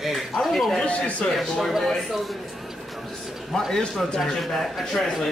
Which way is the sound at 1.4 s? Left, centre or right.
Centre.